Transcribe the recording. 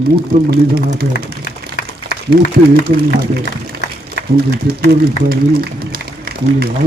மூத்த மனிதனாக, மூத்த இயக்குநராக உங்கள் பெற்றோர்கள் சார்பில் உங்கள்.